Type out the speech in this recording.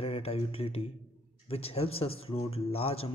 Teradata utility which helps us load large